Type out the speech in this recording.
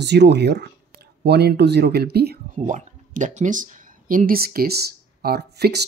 0 here, 1 into 0 will be 1. That means in this case our fixed